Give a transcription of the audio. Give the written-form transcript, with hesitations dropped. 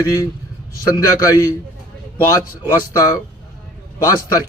संध्याकाळी 5 वाजता 5 तारखे.